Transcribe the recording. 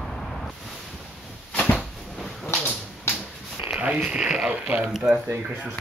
I used to cut out birthday and Christmas.